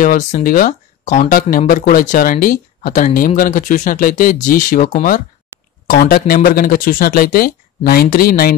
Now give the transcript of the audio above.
చేయవలసిందిగా contact number కూడా ఇచ్చారండి. అతని నేమ్ కనుక చూసినట్లయితే G Shivakumar. Contact number కనుక చూసినట్లయితే 939.